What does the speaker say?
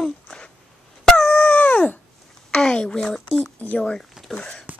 I will eat your.